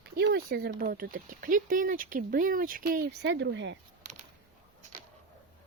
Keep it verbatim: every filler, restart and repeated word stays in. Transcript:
І ось я зробила тут такі клітиночки, биночки і все друге.